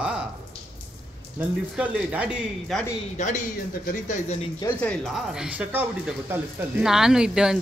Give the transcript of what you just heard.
ನನ್ನ ಲಿಫ್ಟಲ್ಲಿ daddy daddy daddy ಅಂತ ಕರೀತಾ ಇದ್ದೆ, ನಿನ್ ಕೆಲಸ ಇಲ್ಲ, ನಾನು ಸ್ಟಕ್ ಆಗ್ಬಿಟ್ಟಿದ್ದೆ ಗೊತ್ತಾ ಲಿಫ್ಟಲ್ಲಿ. ನಾನು ಇದ್ದೆ.